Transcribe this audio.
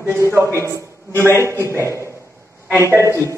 This topics numeric keypad, enter key.